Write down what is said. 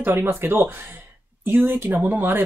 とありますけど、有益なものもあれ